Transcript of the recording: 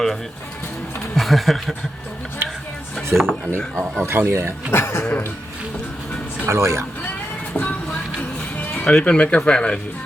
เหรอพี่ ซื้ออันนี้เอาเท่านี้เลยนะ อร่อยอ่ะ อันนี้เป็นเม็ดกาแฟอะไรพี่?